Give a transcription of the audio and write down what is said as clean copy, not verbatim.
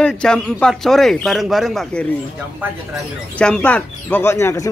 Jam 4 sore bareng-bareng Pak Geri. Jam 4 ya terakhir. Jam 4 pokoknya.